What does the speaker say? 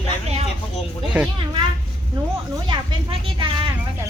ไหนมันมีเจ็ดพระองค์คนนี้ อุ้งอิงว่าหนูอยากเป็นพระธิดาว่าแต่